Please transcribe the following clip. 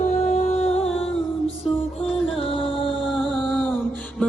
Suphalam.